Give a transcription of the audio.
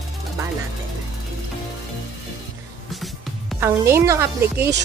Baba natin. Ang name ng application